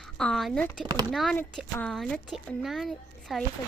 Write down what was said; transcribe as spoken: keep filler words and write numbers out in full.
Anati, onanati, anati, onanati. Sorry for.